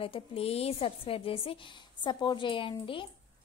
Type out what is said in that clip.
అయితే please subscribe చేసి support చేయండి.